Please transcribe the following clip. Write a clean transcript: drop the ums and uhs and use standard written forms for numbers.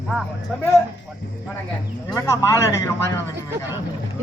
தம்பி. இவன் தான் மாலை அடிக்கிற மாதிரி வந்து நின்னுக்கிறான்.